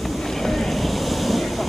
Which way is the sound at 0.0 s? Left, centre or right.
Centre.